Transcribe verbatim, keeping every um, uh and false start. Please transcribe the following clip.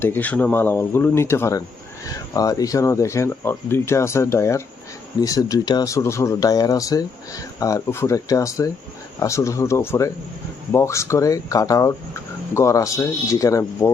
দেখে শুনে মালামালগুলো নিতে পারেন। আর এখানেও দেখেন দুইটা আছে ডায়ার, নিচে দুইটা ছোট ছোট ডায়ার আছে, আর উপরে একটা আছে, আর ছোট ছোট উপরে বক্স করে কাট আউট ঘর আছে যেখানে।